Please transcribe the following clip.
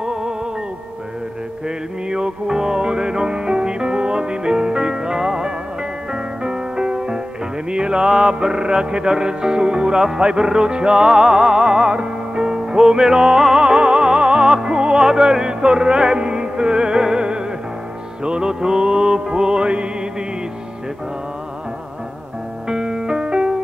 Perché il mio cuore non ti può dimenticare e le mie labbra che d'arsura fai bruciar come l'acqua del torrente, solo tu puoi dissetar.